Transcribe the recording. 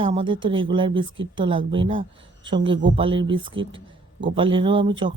আমাদের তো regular biscuit তো লাগবেই না, সঙ্গে গোপালের বিস্কিট, গোপালেরও আমি।